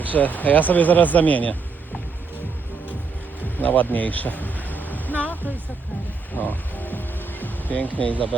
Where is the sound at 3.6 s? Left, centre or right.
Left.